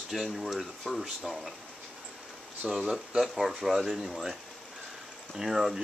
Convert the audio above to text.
January the 1st on it. So that part's right anyway. And here I'll